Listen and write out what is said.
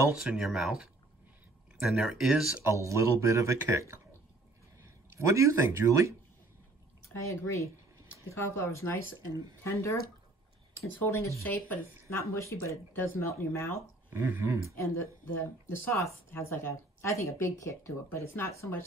Melts in your mouth, and there is a little bit of a kick. What do you think, Julie? I agree. The cauliflower is nice and tender. It's holding its shape, but it's not mushy, but it does melt in your mouth. And the sauce has like a, I think, a big kick to it, but it's not so much.